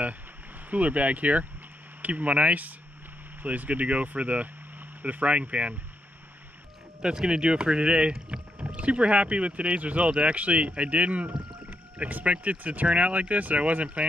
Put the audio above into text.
Cooler bag here. Keep them on ice. So he's good to go for the frying pan. That's gonna do it for today. Super happy with today's result. Actually, I didn't expect it to turn out like this, and I wasn't planning.